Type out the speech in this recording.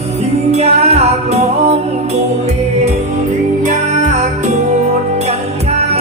ยิ่งยากลองบุหรี่ยิ่งยากดูดกัญชา